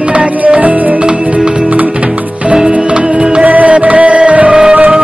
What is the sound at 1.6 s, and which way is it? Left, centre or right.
Music, right.